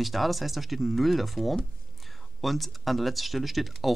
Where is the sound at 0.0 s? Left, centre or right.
Centre.